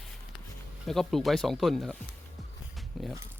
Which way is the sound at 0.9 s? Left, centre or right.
Centre.